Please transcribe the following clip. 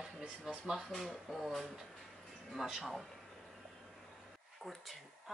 Ein bisschen was machen und mal schauen. Guten